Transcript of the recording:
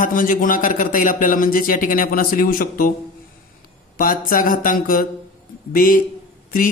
म्हणजे गुणाकार करता येईल आपल्याला, म्हणजेच या ठिकाणी आपण असं लिहू शकतो 5चा घातांक बे.